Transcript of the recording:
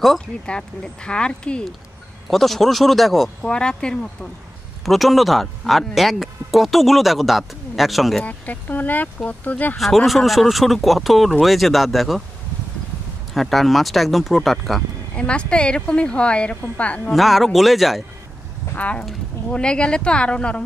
কি দাঁতগুলো ধার কি কত সরু সরু দেখো, করাতের মতন, প্রচন্ড ধার। আর এক কতগুলো দেখো দাঁত একসঙ্গে, একটা একটা মানে কত যে সরু সরু সরু সরু কত রয়েছে দাঁত দেখো। হ্যাঁ, টান মাছটা একদম পুরো টাটকা। এই মাছটা এরকমই হয়, এরকম না আরো গলে যায়, আর গলে গেলে তো আরো নরম।